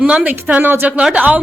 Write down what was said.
Bundan da iki tane alacaklardı.